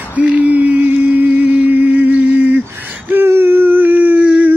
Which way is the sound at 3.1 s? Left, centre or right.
Right.